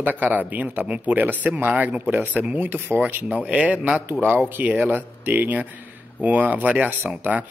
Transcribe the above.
Da carabina, tá bom? Por ela ser magno, por ela ser muito forte, não é natural que ela tenha uma variação, tá?